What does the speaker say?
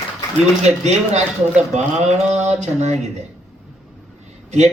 ಇವರಿಗೆ ದೇವರ ಆಶೀರ್ವಾದ ಬಹಳ ಚೆನ್ನಾಗಿದೆ.